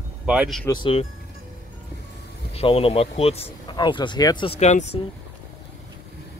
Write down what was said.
Beide Schlüssel. Schauen wir noch mal kurz auf das Herz des Ganzen.